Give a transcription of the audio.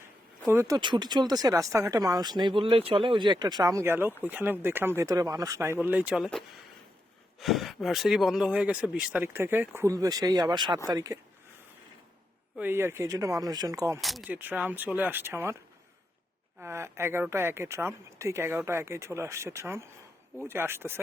ওদের তো ছুটি চলতেছে, রাস্তাঘাটে মানুষ নেই বললেই চলে। ওই যে একটা ট্রাম গেল, ওইখানে দেখলাম ভেতরে মানুষ নাই বললেই চলে। ভার্সিটি বন্ধ হয়ে গেছে 20 তারিখ থেকে, খুলবে সেই আবার 7 তারিখে। ওই আর কি, এই জন্য মানুষজন কম। ওই যে ট্রাম চলে আসছে আমার, 11টা 1-এ ট্রাম, ঠিক 11টা 1-এ চলে আসছে ট্রাম, ওই যে আসতেছে।